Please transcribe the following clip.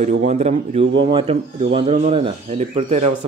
രൂപാന്തരം എന്ന് പറയുന്നത് അതിന്റെ ഇപ്പോഴത്തെ ഒരവസ്ഥ.